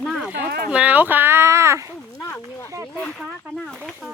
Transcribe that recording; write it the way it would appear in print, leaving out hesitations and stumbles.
หนาวค่ะ แดดเต็มฟ้าก็หนาวด้วยค่ะ